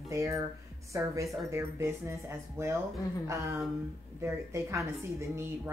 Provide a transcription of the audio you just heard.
Their service or their business as well. They kind of see the need.